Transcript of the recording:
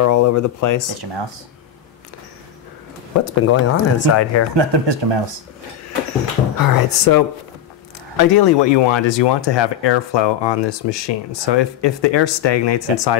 All over the place. Mr. Mouse. What's been going on inside here? Not the Mr. Mouse. All right, so ideally what you want is you want to have airflow on this machine. So if the air stagnates inside